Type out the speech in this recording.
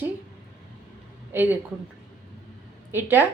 এই দেখুন, এটা।